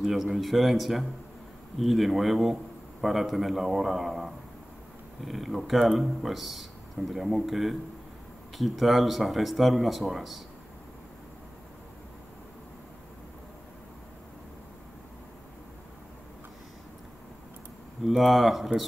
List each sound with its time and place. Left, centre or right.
0.0 s a man's voice: centre
18.0 s a man's voice: centre